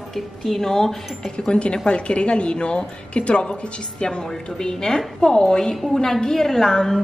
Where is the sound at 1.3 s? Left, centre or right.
Left.